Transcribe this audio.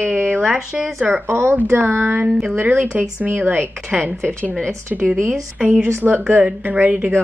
Lashes are all done. It literally takes me like 10-15 minutes to do these, and you just look good and ready to go.